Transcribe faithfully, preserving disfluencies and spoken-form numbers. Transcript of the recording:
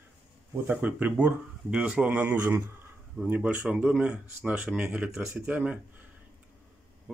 Вот такой прибор, безусловно, нужен в небольшом доме с нашими электросетями.